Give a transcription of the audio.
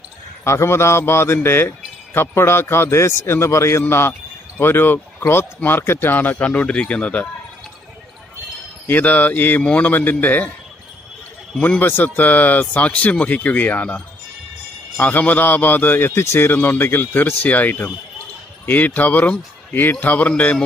അഹമ്മദാബാദിന്റെ കപ്പട കാ ദേശ് എന്ന് പറയുന്ന ഒരു ക്ലോത്ത് മാർക്കറ്റാണ് കണ്ടുകൊണ്ടിരിക്കുന്നത്. ഇത് ഈ മോണമെന്റിന്റെ മുൻവശത്ത് സാക്ഷ്യം വഹിക്കുകയാണ്. അഹമ്മദാബാദ് എത്തിച്ചേരുന്നുണ്ടെങ്കിൽ തീർച്ചയായിട്ടും ഈ ടവറും ഈ ടവറിന്റെ